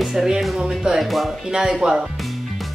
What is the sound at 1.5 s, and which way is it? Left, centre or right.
Speech, centre.